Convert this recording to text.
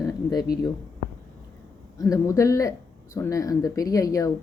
இந்த வீடியோ. அந்த முதல்ல சொன்ன அந்த பெரிய ஐயா.